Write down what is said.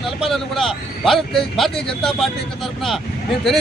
నలపాలని కూడా భారతీయ జనతా పార్టీ తరఫున మేము.